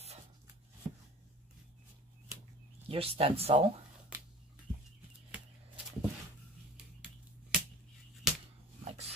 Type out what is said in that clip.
Your stencil, like